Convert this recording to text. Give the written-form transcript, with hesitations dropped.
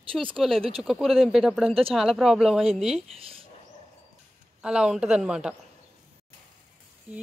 చూసుకోలేదు. చుక్కకూర తెంపేటప్పుడు అంతా చాలా ప్రాబ్లం అయింది. అలా ఉంటుందన్నమాట.